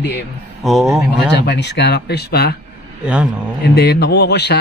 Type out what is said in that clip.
Oo, May mga Japanese characters pa. Yan, oo. And then, nakuha ko siya.